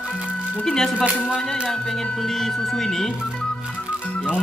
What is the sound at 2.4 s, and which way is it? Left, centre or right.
Speech, centre.